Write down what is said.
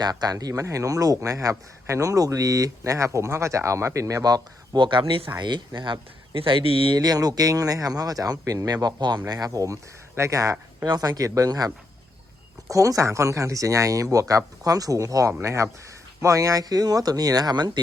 จากการที่มันให้นมลูกนะครับให้นมลูกดีนะครับ ผมเขาก็จะเอามาเป็นแม่บอกบวกกับนิสัยนะครับ นิสัยดีเลี้ยงลูกเก่งนะครับเขาก็จะเอาเป็นแม่บอกพร้อมนะครับ ผมและก็ไม่ต้องสังเกตเบิ้งครับ โครงสร้างค่อนข้างที่จะใหญ่บวกกับความสูงพร้อมนะครับบอกง่ายๆคืองัวตัวนี้นะครับ มันติด